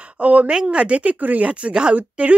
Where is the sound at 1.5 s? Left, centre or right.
Right.